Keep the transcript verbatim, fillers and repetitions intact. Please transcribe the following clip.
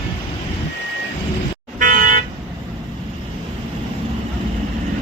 (no speech)